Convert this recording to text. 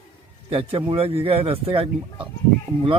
त्याच्यामुळं जे काय रस्ते काय मुलांना.